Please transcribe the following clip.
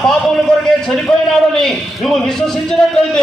పాపముల కొరకే చనిపోయినాడని నువ్వు విశ్వసించినట్లయితే.